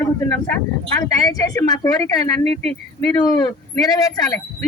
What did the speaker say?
అడుగుతున్నాం సార్. మాకు దయచేసి మా కోరికలన్నింటినీ మీరు నెరవేర్చాలి.